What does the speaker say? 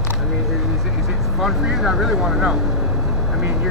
I mean, is it fun for you? I really want to know. I mean, you're